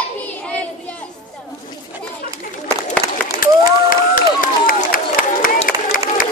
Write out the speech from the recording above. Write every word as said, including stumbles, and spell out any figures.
Happy, happy Easter.